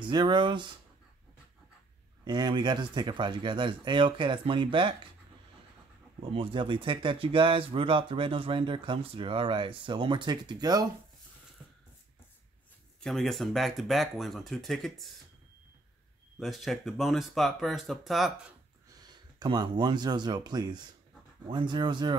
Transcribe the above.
Zeros. And we got this ticket prize, you guys. That is A-OK. That's money back. We'll most definitely take that, you guys. Rudolph the Red-Nosed Reindeer comes through. All right, so one more ticket to go. Can we get some back-to-back wins on two tickets? Let's check the bonus spot first up top. Come on, 100, please. 100.